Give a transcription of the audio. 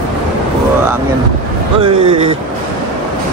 Wah, angin. Wih.